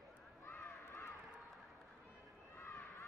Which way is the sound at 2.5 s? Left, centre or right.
Left.